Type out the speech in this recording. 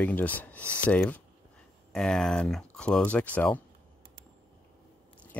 We can just save and close Excel.